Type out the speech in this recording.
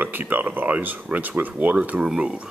Keep out of eyes, rinse with water to remove.